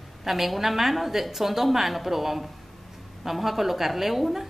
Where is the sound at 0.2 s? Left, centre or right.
Centre.